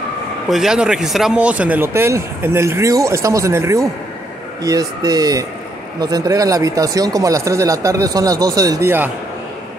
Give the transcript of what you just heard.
Pues ya nos registramos en el hotel, en el Riu, estamos en el Riu. Y nos entregan la habitación como a las 3 de la tarde, son las 12 del día.